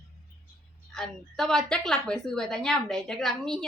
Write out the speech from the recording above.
แต่ว่าจักลักไปซื้อไว้แต่ยามใดจักลักมี